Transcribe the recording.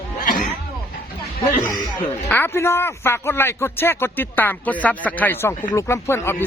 พี่น้อง ฝากกดไลค์ กดแชร์ กดติดตาม กดซับสไครบ์ช่องปุ๊กลุกลำเพลินออฟฟิ